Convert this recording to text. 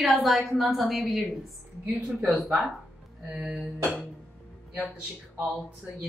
Biraz daha yakından tanıyabilir miyiz? Gül Türköz ben. Yaklaşık 6-7